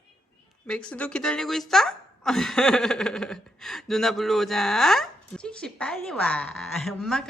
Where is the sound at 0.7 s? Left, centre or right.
Centre.